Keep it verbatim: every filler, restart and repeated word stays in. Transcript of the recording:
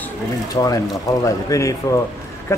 They're in Thailand on holiday. They've been here for a